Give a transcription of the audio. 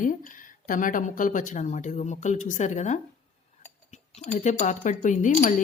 టమాటా ముక్కలు పచ్చడి అనమాట. ఇదిగో ముక్కలు చూసారు కదా, అయితే పాత పడిపోయింది. మళ్ళీ.